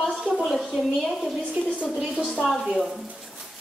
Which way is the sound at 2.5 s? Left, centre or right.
Centre.